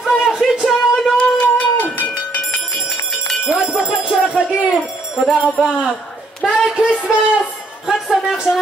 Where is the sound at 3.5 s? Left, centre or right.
Centre.